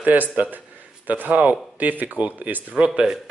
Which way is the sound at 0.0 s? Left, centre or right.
Right.